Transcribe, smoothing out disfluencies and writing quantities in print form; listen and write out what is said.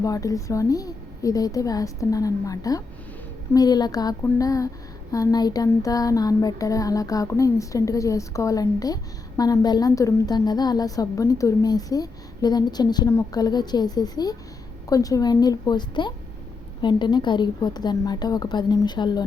బాటిల్స్లోని ఇదైతే వేస్తున్నాను అనమాట. మీరు ఇలా కాకుండా నైట్ అంతా నానబెట్టాలి అలా కాకుండా ఇన్స్టెంట్గా చేసుకోవాలంటే మనం బెల్లం తురుముతాం కదా, అలా సబ్బుని తురిమేసి లేదంటే చిన్న చిన్న ముక్కలుగా చేసేసి కొంచెం వేడి నీళ్ళు పోస్తే వెంటనే కరిగిపోతుంది అనమాట ఒక 10 నిమిషాల్లో.